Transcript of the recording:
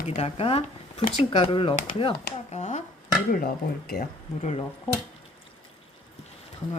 여기다가 부침가루를 넣고요. 여기다가 물을 넣어 볼게요. 물을 넣고.